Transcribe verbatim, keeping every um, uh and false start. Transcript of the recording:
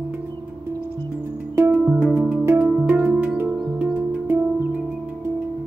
(no speech)